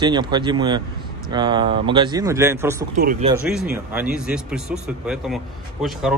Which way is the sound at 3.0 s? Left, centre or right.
Right.